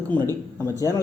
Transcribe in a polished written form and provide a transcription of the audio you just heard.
அதுக்கு முன்னாடி நம்ம சேனல்.